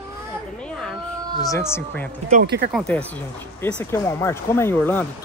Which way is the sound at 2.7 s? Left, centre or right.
Centre.